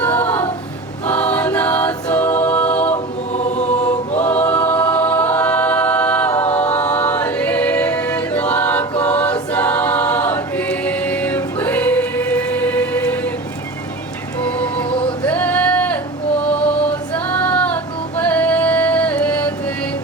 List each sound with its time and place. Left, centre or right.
0.0 s choir: centre
2.9 s choir: left
4.2 s a capella: centre
14.4 s choir: centre
16.4 s music: centre